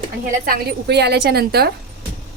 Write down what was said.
आणि ह्याला चांगली उकळी आल्याच्या नंतर.